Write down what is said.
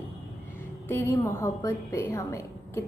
तेरी मोहब्बत पे हमें।